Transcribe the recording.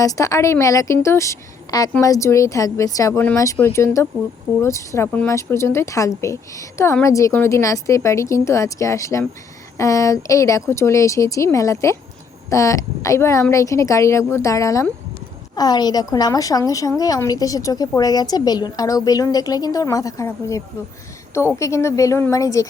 রাস্তা। আর এই মেলা কিন্তু এক মাস জুড়েই থাকবে, শ্রাবণ মাস পর্যন্ত, পুরো শ্রাবণ মাস পর্যন্তই থাকবে। তো আমরা যে কোনো দিন আসতেই পারি, কিন্তু আজকে আসলাম। এই দেখো চলে এসেছি মেলাতে। তা এবার আমরা এখানে গাড়ি রাখবো, দাঁড়ালাম। আর এই দেখুন আমার সঙ্গে সঙ্গে অমৃতেশের চোখে পড়ে গেছে বেলুন। আর ও বেলুন দেখলে কিন্তু ওর মাথা খারাপ হয়ে যায় পুরো। তো ওকে কিন্তু বেলুন মানে যেখানে।